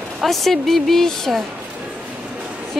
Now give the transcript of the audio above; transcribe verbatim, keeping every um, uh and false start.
Ah, c'est Bibi.